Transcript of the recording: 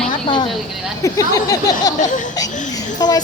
มาร์ทมา เจออีกแล้ว ทำไม